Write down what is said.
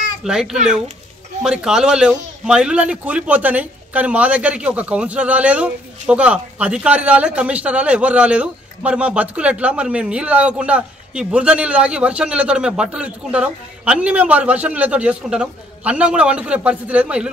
లైట్లు లేవు, మరి కాలువలు లేవు, మా ఇల్లులన్నీ కూలిపోతున్నాయి. కానీ మా దగ్గరికి ఒక కౌన్సిలర్ రాలేదు, ఒక అధికారి రాలేదు, కమిషనర్ రాలేదు, ఎవరు రాలేదు. మరి మా బతుకులు ఎట్లా? మరి మేము నీళ్ళు తాగకుండా ఈ బురద నీళ్ళు తాగి వర్షం నీళ్ళతో మేము బట్టలు విత్తుకుంటున్నాం, అన్నీ మేము వారి వర్షం నీళ్ళతో చేసుకుంటున్నాం. అన్నం కూడా వండుకునే పరిస్థితి లేదు. మా ఇల్లు.